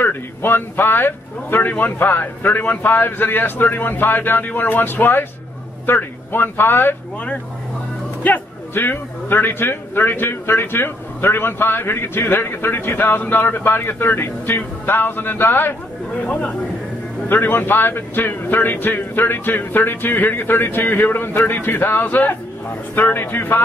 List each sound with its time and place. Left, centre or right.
0.0 s a man's voice: left
8.2 s a man's voice: left
16.3 s speech: centre
17.3 s speech: left